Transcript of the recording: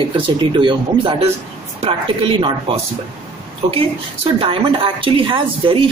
Electricity to your homes. That is practically not possible. Okay, so diamond actually has very